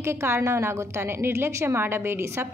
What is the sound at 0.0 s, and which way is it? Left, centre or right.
A woman's voice, right.